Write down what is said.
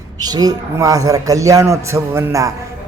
ಶ್ರೀನಿವಾಸರ ಕಲ್ಯಾಣೋತ್ಸವವನ್ನು.